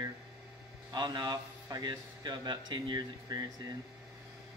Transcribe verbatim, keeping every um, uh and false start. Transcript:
On and off, I guess, got about ten years experience in.